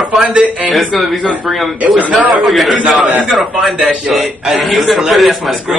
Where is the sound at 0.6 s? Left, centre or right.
Centre.